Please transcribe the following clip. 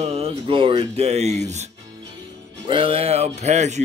Glory days, well, they'll pass you.